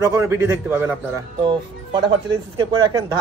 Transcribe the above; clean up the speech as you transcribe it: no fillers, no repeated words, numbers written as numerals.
রকমের ভিডিও দেখতে পাবেন আপনারা। তো ফটাফট চ্যানেল সাবস্ক্রাইব করে রাখেন।